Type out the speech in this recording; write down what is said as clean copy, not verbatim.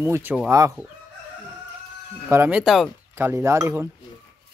Mucho ajo. Para mí está calidad, dijo.